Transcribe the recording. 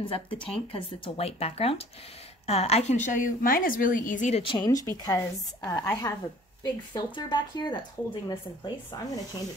Up the tank because it's a white background. I can show you, mine is really easy to change because I have a big filter back here that's holding this in place, so I'm going to change it.